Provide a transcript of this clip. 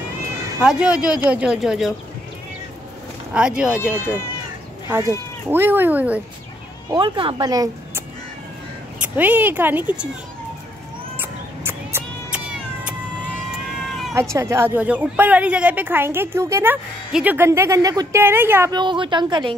आ जाओ आ जाओ आ जाओ आ जाओ आ जाओ आ जाओ आ जाओ आ जाओ। ओए होए होए होए, और कहाँ पर हैं? ओए खाने की चीज। अच्छा अच्छा, आ जाओ आ जाओ, ऊपर वाली जगह पे खाएंगे, क्योंकि ना ये जो गंदे गंदे कुत्ते हैं ना, ये आप लोगों को तंग करेंगे।